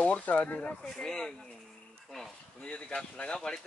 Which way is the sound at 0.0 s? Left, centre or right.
Left.